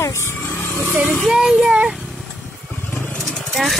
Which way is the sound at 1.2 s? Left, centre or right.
Centre.